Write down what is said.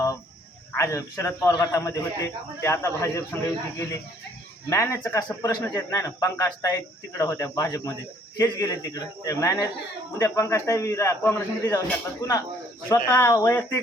आज शरद पवार गटामध्ये होते, ते आता भाजप संघ युती केली. मॅनेजचा कसं प्रश्नच येत नाही ना. पंकजाताई तिकडं होत्या भाजपमध्ये, हेच गेले तिकडं. ते मॅनेज उद्या पंकजाताई बी काँग्रेसमध्ये जाऊ शकतात पुन्हा स्वतः वैयक्तिक.